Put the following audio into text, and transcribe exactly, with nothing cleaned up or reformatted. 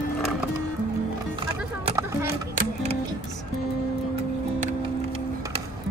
私はもっと早く行く。いち。